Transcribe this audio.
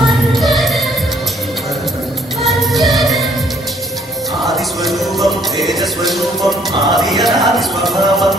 ആദിസ്വരൂപം തേജസ്വരൂപം ആദി അനാദി സ്വഭാവം.